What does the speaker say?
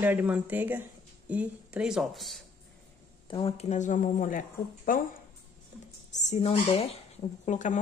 Colher de manteiga e 3 ovos. Então, aqui nós vamos molhar o pão. Se não der, eu vou colocar.